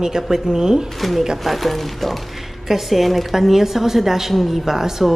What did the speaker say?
Makeup with me. Yung makeup bag ko dito. Kasi nagpa-nails ako sa Dashing Diva. So,